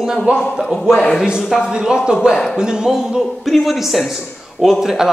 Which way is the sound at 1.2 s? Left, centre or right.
Centre.